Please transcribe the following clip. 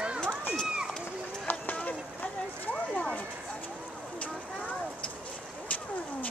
Lights. And there's more lights.